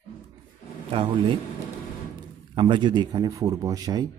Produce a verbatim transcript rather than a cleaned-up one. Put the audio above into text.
তাহলে আমরা যদি এখানে ফোর বসাই।